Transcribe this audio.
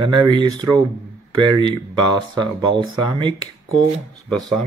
Dan hebben we hier strawberry balsamico.